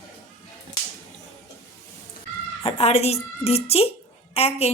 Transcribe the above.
আর দিচ্ছি 1।